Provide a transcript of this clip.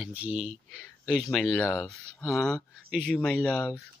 Andy, where's my love, huh? Is you my love?